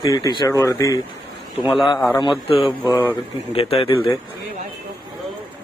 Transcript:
T शर्टवरती तुम्हाला आरामात घेता येतील ते.